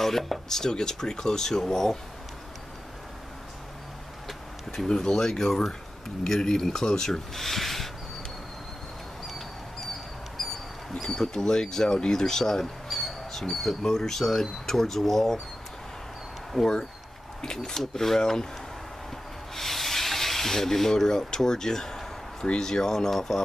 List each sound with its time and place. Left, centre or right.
0.0 s speech: centre
0.5 s speech: centre
4.8 s speech: centre
7.3 s speech: centre
9.8 s a sound: centre
11.1 s speech: left
12.8 s bird: centre
13.8 s speech: centre
16.5 s speech: centre
19.5 s rub: centre
22.6 s speech: centre